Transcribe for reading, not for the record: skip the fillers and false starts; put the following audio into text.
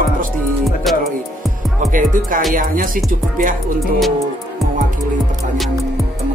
Terus di Oke, itu kayaknya sih cukup ya untuk mewakili pertanyaan.